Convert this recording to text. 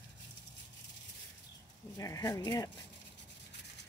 You better hurry up.